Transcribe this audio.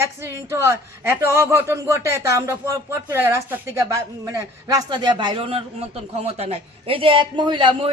Accident হয়, একটা অঘটন ঘটে, তা আমরা পট করে রাস্তার থেকে মানে রাস্তা দিয়ে বাইরনোর মতন ক্ষমতা নাই। এই যে এক মহিলা।